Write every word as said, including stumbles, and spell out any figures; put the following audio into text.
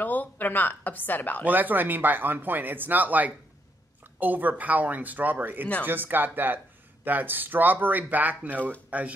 But I'm not upset about it. Well, that's what I mean by on point. It's not like overpowering strawberry. It's No. just got that, that strawberry back note as